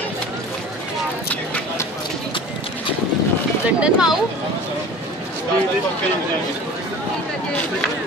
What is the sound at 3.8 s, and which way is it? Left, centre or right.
Speech, centre.